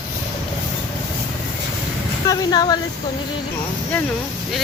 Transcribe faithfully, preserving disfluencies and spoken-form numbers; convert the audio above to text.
Mga winawalis ko, nililis. Oh, yan oh.